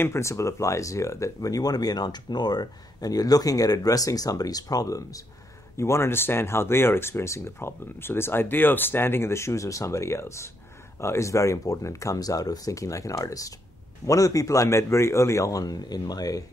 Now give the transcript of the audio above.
Principle applies here, that when you want to be an entrepreneur and you're looking at addressing somebody's problems, you want to understand how they are experiencing the problem. So this idea of standing in the shoes of somebody else is very important and comes out of thinking like an artist. One of the people I met very early on in my